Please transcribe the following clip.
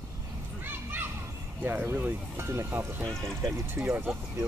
Yeah, it didn't accomplish anything. Got you 2 yards up the field.